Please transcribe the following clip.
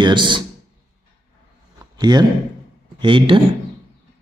Years. Here 8.